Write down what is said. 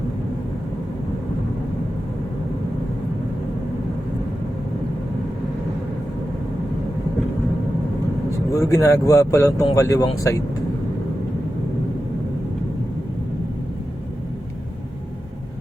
Siguro ginagawa pa lang tong kaliwang side.